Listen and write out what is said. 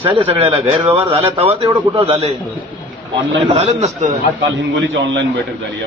दिसायले सगळ्याला गैरव्यवहार झाला तेव्हा ते एवढं कुठं झाले. ऑनलाईन झालंच नसतं. आज काल हिंगोलीची ऑनलाईन बैठक झाली.